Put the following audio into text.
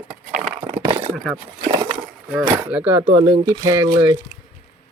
นะครับ แล้วก็ตัวหนึ่งที่แพงเลย